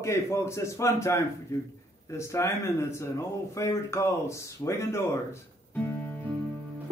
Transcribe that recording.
Okay, folks, it's fun time for you this time, and it's an old favorite called Swingin' Doors.